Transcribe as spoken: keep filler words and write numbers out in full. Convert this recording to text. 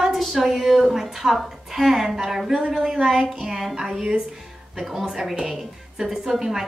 I want to show you my top ten that I really really like and I use like almost every day. So this will be my